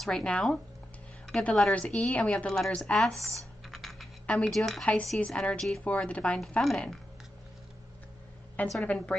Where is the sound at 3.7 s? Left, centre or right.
Centre.